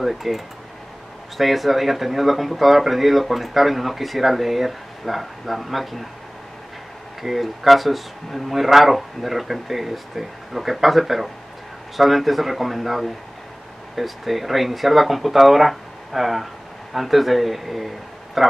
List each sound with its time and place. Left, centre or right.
0.0 s speech: centre
1.4 s speech: centre
7.2 s a man's voice: centre